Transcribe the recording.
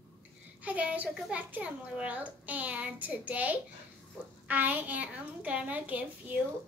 Hi guys, welcome back to Emily World, and today I am gonna give you